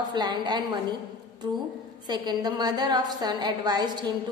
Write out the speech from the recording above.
Of land and money. True. Second, the mother of son advised him to